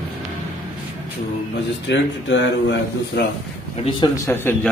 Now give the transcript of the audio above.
तो magistrate retire हुआ है, दूसरा एडिशनल सेशन।